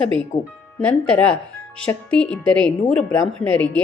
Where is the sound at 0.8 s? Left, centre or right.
Centre.